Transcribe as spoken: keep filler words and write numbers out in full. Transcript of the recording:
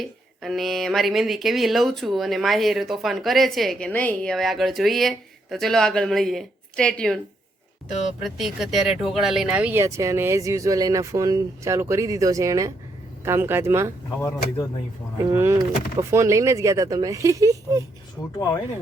અને મારી મહેંદી કેવી લઉં છું અને માહિર તોફાન કરે છે કે નહીં, એ હવે આગળ જોઈએ. તો ચલો, આગળ મળીએ, સ્ટે ટ્યુન. તો પ્રતીક અત્યારે ઢોકળા લઈને આવી ગયા છે અને એઝ યુઝ્યુઅલ એના ફોન ચાલુ કરી દીધો છે એણે કામકાજમાં. સવારનો લીધો જ નહીં ફોન. હમ તો ફોન લઈને જ ગયા હતા તમે. શૂટમાં હોય ને.